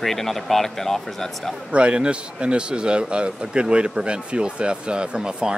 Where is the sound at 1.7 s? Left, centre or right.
Right.